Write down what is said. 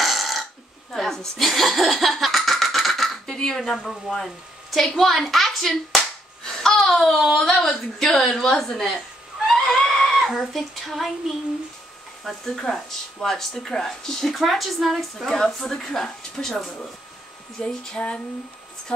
That was a video number 1. Take 1, action! Oh, that was good, wasn't it? Perfect timing. Watch the crotch. Watch the crotch. The crotch is not exposed. Look out for the crotch. Push over a little. Yeah, you can. It's called.